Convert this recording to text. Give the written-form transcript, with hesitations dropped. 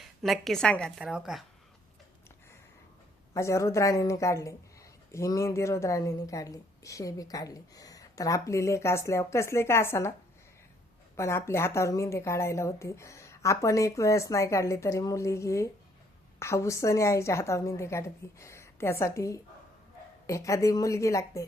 नक्की सांगा. तर हो का, माझ्या रुद्राणीने काढले ही मेहंदी, रुद्राणीने काढली, हे बी काढली. तर आपली लेक असल्यावर कसले का असाना, पण आपल्या हातावर मेहंदी काढायला होती. आपण एक वेळेस नाही काढली तरी मुलगी हौसने आईच्या हातावर मेहंदी काढते. त्यासाठी एखादी मुलगी लागते.